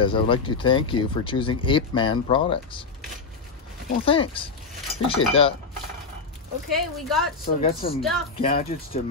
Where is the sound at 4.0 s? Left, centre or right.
Centre.